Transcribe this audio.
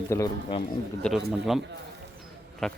గిద్దలూరు గ్రామం, గిద్దలూరు మండలం.